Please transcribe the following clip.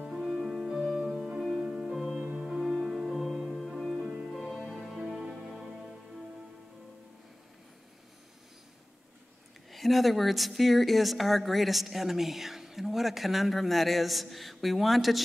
In other words, fear is our greatest enemy. And what a conundrum that is. We want to